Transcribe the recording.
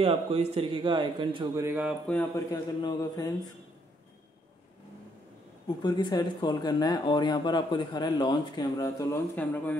आपको इस तरीके का आइकन शो करेगा। आपको यहाँ पर क्या करना होगा फ्रेंड्स, ऊपर की साइड स्क्रॉल करना है और यहाँ पर आपको दिखा रहा है लॉन्च कैमरा। तो लॉन्च कैमरा को।